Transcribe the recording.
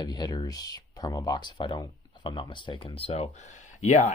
Heavy Hitters promo box, if I'm not mistaken. So yeah,